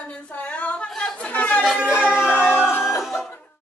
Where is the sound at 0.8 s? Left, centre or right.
Centre.